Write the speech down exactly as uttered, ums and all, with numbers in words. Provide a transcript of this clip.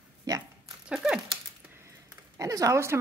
Yeah, so good. And as always, tomorrow.